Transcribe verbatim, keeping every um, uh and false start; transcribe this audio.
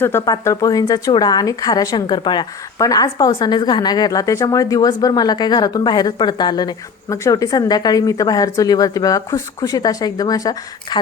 होतं पातळ पोहेंचा चिवडा आणि खाऱ्या शंकरपाळ्या. पण आज पावसानेच घाणा घेतला, त्याच्यामुळे दिवसभर मला काही घरातून बाहेरच पडता आलं नाही. मग शेवटी संध्याकाळी मी तर बाहेर चुलीवरती बघा खुसखुशीत अशा एकदम अशा खाऱ्या.